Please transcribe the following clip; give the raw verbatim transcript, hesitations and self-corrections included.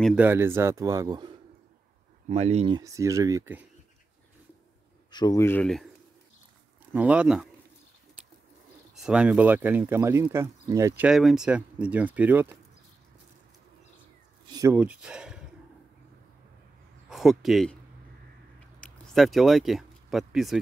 Медали за отвагу малине с ежевикой, что выжили. Ну ладно. С вами была Калинка-Малинка. Не отчаиваемся, идем вперед. Все будет хоккей. Ставьте лайки, подписывайтесь.